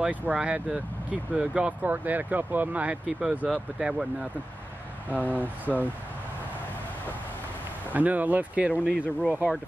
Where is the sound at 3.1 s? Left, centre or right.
Centre.